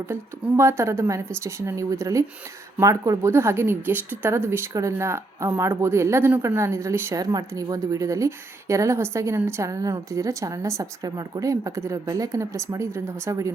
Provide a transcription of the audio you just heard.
Total ತುಂಬ ಥರದ ಮ್ಯಾನಿಫೆಸ್ಟೇಷನ್ನ ನೀವು ಇದರಲ್ಲಿ ಮಾಡ್ಕೊಳ್ಬೋದು. ಹಾಗೆ ನೀವು ಎಷ್ಟು ಥರದ ವಿಶ್ಗಳನ್ನು ಮಾಡ್ಬೋದು, ಎಲ್ಲದನ್ನು ಕೂಡ ನಾನು ಇದರಲ್ಲಿ ಶೇರ್ ಮಾಡ್ತೀನಿ ಈ ಒಂದು ವಿಡಿಯೋದಲ್ಲಿ. ಯಾರೆಲ್ಲ ಹೊಸದಾಗಿ ನನ್ನ ಚಾನಲ್ನ ನೋಡ್ತಿದ್ದೀರಾ, ಚಾನಲ್ನ ಸಬ್ಸ್ಕ್ರೈಬ್ ಮಾಡ್ಕೊಳ್ಳಿ. ಪಕ್ಕದಿರೋ ಬೆಲ್ಲೈಕನ್ನ ಪ್ರೆಸ್ ಮಾಡಿ. ಇದರಿಂದ ಹೊಸ ವಿಡಿಯೋ.